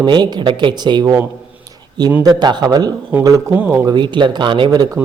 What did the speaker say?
கிடைக்க செய்வோம். இந்த தகவல் உங்களுக்கும் உங்கள் வீட்டில் இருக்க அனைவருக்கும்.